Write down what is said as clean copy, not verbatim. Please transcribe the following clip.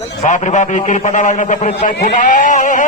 बापरे बाप, एकेरी पडा लागण्याचा प्रयत्न आहे पुन्हा.